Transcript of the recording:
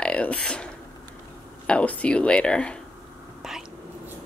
Guys, I will see you later. Bye.